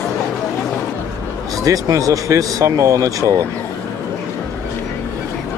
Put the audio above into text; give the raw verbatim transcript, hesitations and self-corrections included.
Здесь мы зашли с самого начала.